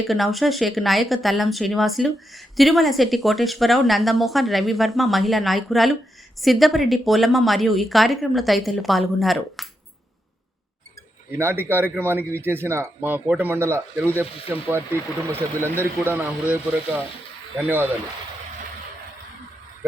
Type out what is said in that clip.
నౌషా, షేక్ నాయక్, తల్లం శ్రీనివాసులు, తిరుమల శెట్టి కోటేశ్వరరావు, నందమోహన్, రవివర్మ, మహిళా నాయకురాలు సిద్దపరెడ్డి పోలమ్మ మరియు ఈ కార్యక్రమంలో తదితరులు పాల్గొన్నారు. ఈనాటి కార్యక్రమానికి విచ్చేసిన మా కోట మండల తెలుగుదేశం పార్టీ కుటుంబ సభ్యులందరికీ కూడా నా హృదయపూర్వక ధన్యవాదాలు.